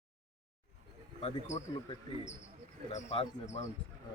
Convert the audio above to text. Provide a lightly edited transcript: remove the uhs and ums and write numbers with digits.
10 కోట్లు పెట్టి ఇక్కడ పార్క్ నిర్మాణం.